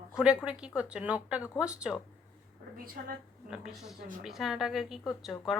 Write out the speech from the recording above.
খুঁড়ে খুঁড়ে কি করছো? নখটাকে ঘষছো? বিছানা। বিছানাটাকে কি করছো? গরম।